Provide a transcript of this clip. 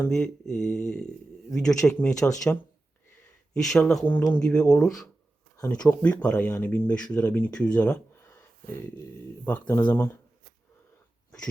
Bir video çekmeye çalışacağım. İnşallah umduğum gibi olur. Hani çok büyük para yani 1500 lira, 1200 lira. Baktığınız zaman.